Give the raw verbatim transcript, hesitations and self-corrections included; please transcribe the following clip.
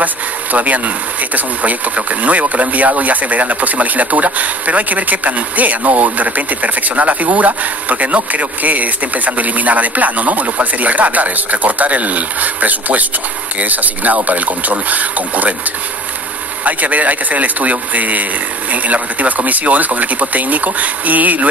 Todavía este es un proyecto creo que nuevo que lo ha enviado, ya se verá en la próxima legislatura, pero hay que ver qué plantea, ¿no? De repente perfeccionar la figura, porque no creo que estén pensando eliminarla de plano, ¿no? Lo cual sería grave. recortar Eso, recortar el presupuesto que es asignado para el control concurrente. Hay que ver, hay que hacer el estudio eh, en, en las respectivas comisiones con el equipo técnico y luego.